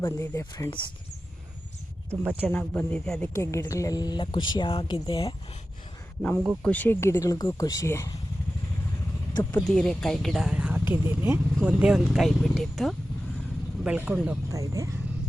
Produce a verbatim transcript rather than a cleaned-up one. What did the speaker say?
ಬಂದಿದೆ ಫ್ರೆಂಡ್ಸ್, ತುಂಬ ಚೆನ್ನಾಗಿ ಬಂದಿದೆ. ಅದಕ್ಕೆ ಗಿಡಗಳೆಲ್ಲ ಖುಷಿಯಾಗಿದೆ. ನಮಗೂ ಖುಷಿ, ಗಿಡಗಳಿಗೂ ಖುಷಿ. ತುಪ್ಪದ ಹೀರೆಕಾಯಿ ಗಿಡ ಹಾಕಿದ್ದೀನಿ, ಒಂದೇ ಒಂದು ಕಾಯಿ ಬಿಟ್ಟಿತ್ತು, ಬೆಳ್ಕೊಂಡು ಹೋಗ್ತಾಯಿದೆ.